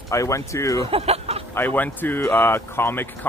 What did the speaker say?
I went to Comic Con.